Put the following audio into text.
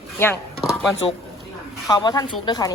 ยังวันศุกร์เขาว่าท่านศุกร์ด้วยค่ะ.